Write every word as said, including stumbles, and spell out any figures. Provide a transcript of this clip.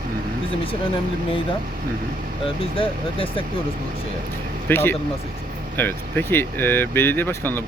Hı hı. Bizim için önemli bir meydan. Hı hı. E, Biz de e, destekliyoruz bu şeye. Peki Kaldırılması için. Evet. Peki e, belediye başkanlığı bu